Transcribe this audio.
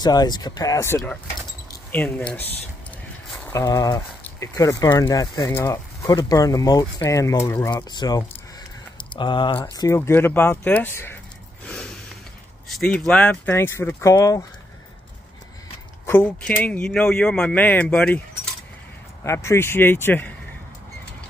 Size capacitor in this. It could have burned that thing up. Could have burned the fan motor up. So I feel good about this. Steve Lab, thanks for the call. Cool King, you know you're my man, buddy. I appreciate you.